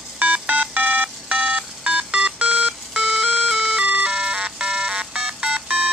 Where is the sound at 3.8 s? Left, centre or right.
Right.